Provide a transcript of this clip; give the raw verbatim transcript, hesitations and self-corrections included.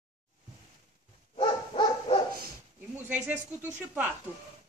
Imu già si è scutuccipato.